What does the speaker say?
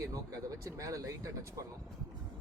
நோக்கு, அதை வச்சு மேலே லைட்டாக டச் பண்ணணும்.